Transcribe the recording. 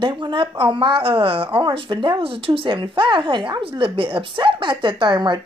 They went up on my orange vanillas to $2.75, honey. I was a little bit upset about that thing right